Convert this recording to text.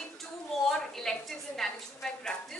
Two more electives in management by practice.